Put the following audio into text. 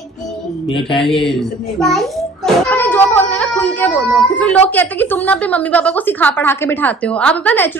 ये ठहरिए। अपने जो बोलना है ना खुल के बोलो, फिर लोग कहते हैं कि तुम ना अपने मम्मी पापा को सिखा पढ़ा के बिठाते हो। आप अपना नेचुरल।